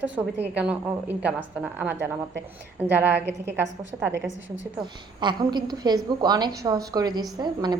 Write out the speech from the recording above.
ছবি থেকে কেন ইনকাম আসতো না আমার জানা মতে, যারা আগে থেকে কাজ করছে তাদের কাছে শুনছি। তো এখন কিন্তু ফেসবুক অনেক সহজ করে দিচ্ছে, মানে।